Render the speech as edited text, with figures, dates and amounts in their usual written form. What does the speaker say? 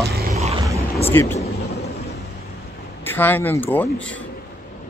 Es gibt keinen Grund.